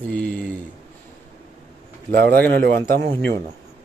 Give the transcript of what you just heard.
Y la verdad que no levantamos ni uno.